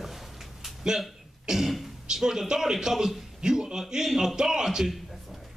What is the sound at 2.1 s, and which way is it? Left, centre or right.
Speech, centre.